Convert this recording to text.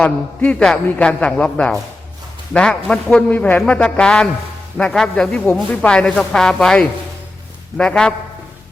อนที่จะมีการสั่งล็อกดาวน์ นะฮะมันควรมีแผนมาตรการนะครับ อย่างที่ผมอภิปรายในสภาไป นะครับ